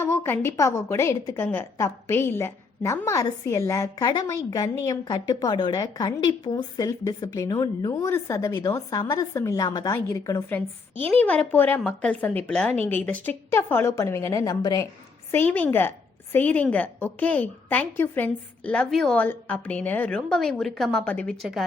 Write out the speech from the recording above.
கண்டிப்பாவோ கூட எடுத்துக்கங்க, தப்பே இல்லை. நம்ம அரசியல்ல கடமை, கண்ணியம், கட்டுப்பாடோட கண்டிப்பும் செல்ஃப் டிசிப்ளினும் 100% சமரசம் இல்லாம தான் இருக்கணும் ஃப்ரெண்ட்ஸ். இனி வரப்போற மக்கள் சந்திப்புல நீங்க இதை ஸ்ட்ரிக்டா ஃபாலோ பண்ணுவீங்கன்னு நம்புறேன். செய்வீங்க, செய்றீங்க. Okay, thank you friends, love you all அப்படின்னு ரொம்பவே உருக்கமாக பதிவிட்டிருக்காரு.